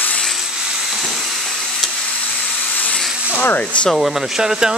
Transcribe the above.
All right, so I'm going to shut it down.